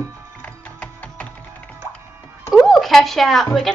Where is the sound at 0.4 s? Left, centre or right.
Centre.